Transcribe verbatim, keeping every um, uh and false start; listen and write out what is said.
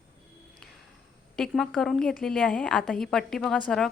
Tick mark करून घेतलेली आहे. आता ही पट्टी बघा सरळ.